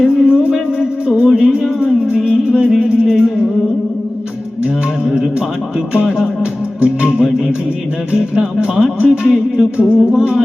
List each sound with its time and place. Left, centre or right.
0.0 s music: centre
4.6 s music: centre